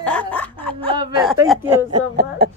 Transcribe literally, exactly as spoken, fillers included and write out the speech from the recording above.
I love it. Thank you so much.